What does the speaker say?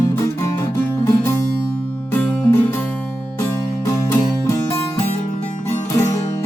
(no speech)